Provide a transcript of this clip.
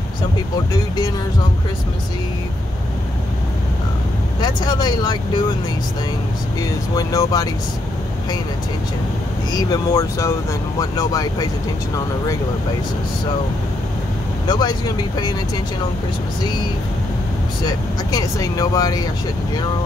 Some people do dinners on Christmas Eve. That's how they like doing these things, is when nobody's paying attention, even more so than what nobody pays attention on a regular basis. So nobody's going to be paying attention on Christmas Eve, except, I can't say nobody, I shouldn't generalize.